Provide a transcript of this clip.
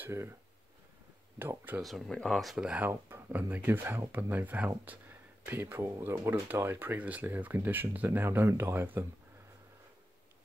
To doctors and we ask for the help, and they give help, and they've helped people that would have died previously of conditions that now don't die of them.